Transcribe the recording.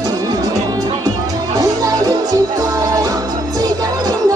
咱来饮一杯，水甲。